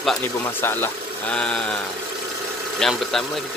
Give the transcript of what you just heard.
Plug ni bermasalah. Yang pertama kita